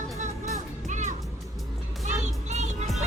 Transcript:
Go, go, now. Play, play.